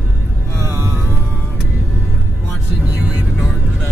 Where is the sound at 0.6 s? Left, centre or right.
Right.